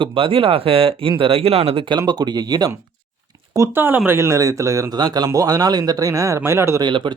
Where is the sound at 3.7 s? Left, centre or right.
Right.